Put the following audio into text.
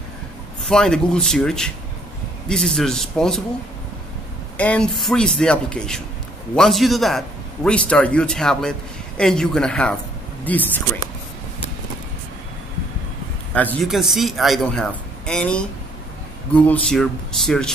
Find the Google search. This is the responsible, and freeze the application. Once you do that, restart your tablet and you're gonna have this screen. As you can see, I don't have any Google search.